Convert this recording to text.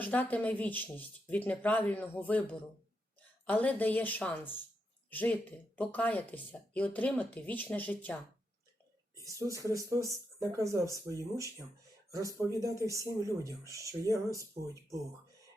Страждатиме вічність від неправильного вибору, але дає шанс жити, покаятися і отримати вічне життя. Ісус Христос наказав своїм учням розповідати всім людям, що є Господь Бог.